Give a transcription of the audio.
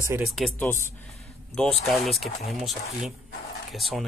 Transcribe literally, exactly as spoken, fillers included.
Hacer es que estos dos cables que tenemos aquí, que son